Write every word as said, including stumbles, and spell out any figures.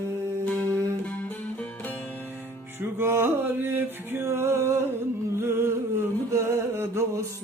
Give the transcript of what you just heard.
Şu garip gönlümde dost.